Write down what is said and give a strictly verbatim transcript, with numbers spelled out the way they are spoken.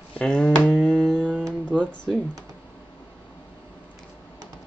And let's see.